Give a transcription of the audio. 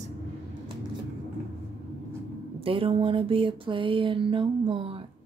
They don't want to be a player no more.